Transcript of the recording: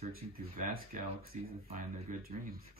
Searching through vast galaxies to find their good dreams.